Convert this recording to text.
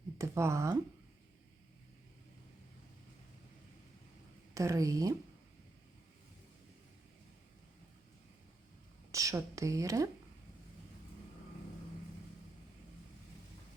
2, 3, 4.